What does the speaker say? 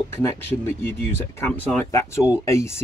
Connection that you'd use at a campsite. That's all AC.